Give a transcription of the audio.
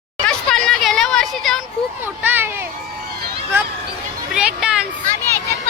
आकाश पाळणा गेल्या वर्षी जाऊन खूप मोठा आहे. Break dance. आम्ही याच्यात.